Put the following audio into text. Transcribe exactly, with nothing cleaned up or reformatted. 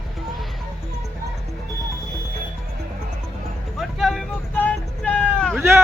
भटक्या विमुक्तांचा. विजय.